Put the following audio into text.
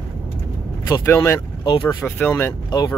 Fulfillment over fulfillment over